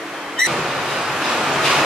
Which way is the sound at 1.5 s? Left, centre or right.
Centre.